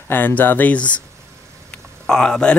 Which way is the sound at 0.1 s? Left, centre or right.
Left.